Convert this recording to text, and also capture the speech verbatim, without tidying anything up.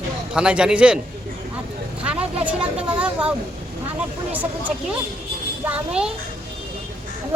থানায় জানিয়েছেন? আর থানায় গেছিলাম তো বাবা, বাবু, থানার পুলিশে বলছে কি যে আমি। আমি।